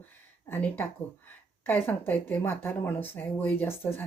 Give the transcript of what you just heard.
आणि टाकू. काय सांगता येते, म्हातारा माणूस आहे, वय जास्त झालं.